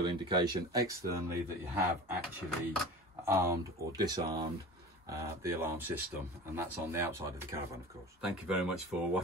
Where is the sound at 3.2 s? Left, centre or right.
Centre.